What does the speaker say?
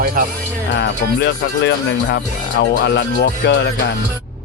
ครับ ผมเลือกสักเรื่องหนึ่งนะครับ เอา Alan Walker แล้วกัน